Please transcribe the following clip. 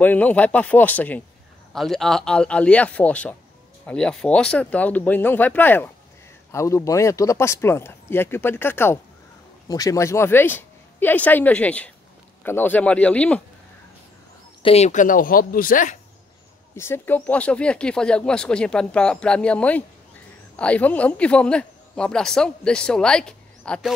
Banho não vai para a fossa, gente. Ali é a fossa, ó. Ali é a fossa, então a água do banho não vai para ela. A água do banho é toda para as plantas. E aqui o pé de cacau. Mostrei mais uma vez. E é isso aí, minha gente. Canal Zé Maria Lima. Tem o canal Rob do Zé. E sempre que eu posso eu venho aqui fazer algumas coisinhas para minha mãe. Aí vamos que vamos, né? Um abração, deixe seu like. Até o